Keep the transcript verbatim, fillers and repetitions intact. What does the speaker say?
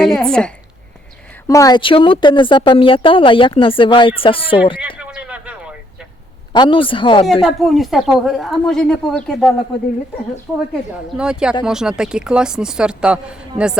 Гля, гля. Майя, чому ти не запам'ятала, як називається сорт? Як же вони називаються? Ану, згадуй. Я та повністю пов... а може не повикидала, подивлюсь, повикидала. Ну от як можна такі класні сорта не